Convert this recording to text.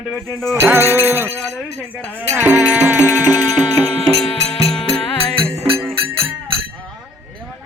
పెట్టిండు. శంకర.